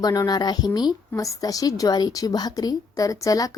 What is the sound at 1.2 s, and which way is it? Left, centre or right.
A woman's voice, left.